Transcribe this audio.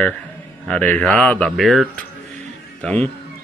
Arejado, aberto. Então,